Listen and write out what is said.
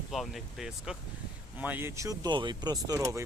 Плавних дисках. Має чудовий просторовий.